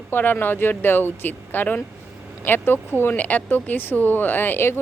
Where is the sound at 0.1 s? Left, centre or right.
Left.